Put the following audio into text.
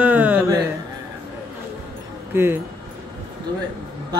তবে কি? তবে।